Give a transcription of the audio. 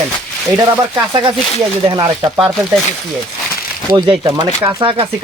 এটার আবার কাছাকাছি পিঁয়াজ দেখেন, আরেকটা পার্পেল টাইপের পিঁয়াজ কই যাইতাম, মানে কাছাকাছি।